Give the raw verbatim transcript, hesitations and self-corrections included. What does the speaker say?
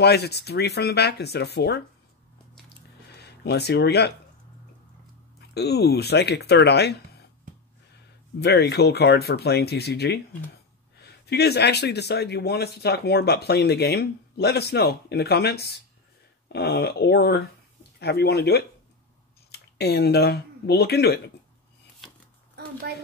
Wise, it's three from the back instead of four. Let's see what we got. Ooh, Psychic Third Eye. Very cool card for playing T C G. If you guys actually decide you want us to talk more about playing the game, let us know in the comments, uh, or however you want to do it, and uh, we'll look into it. Um, by the